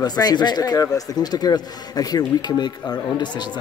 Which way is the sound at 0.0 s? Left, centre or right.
Left.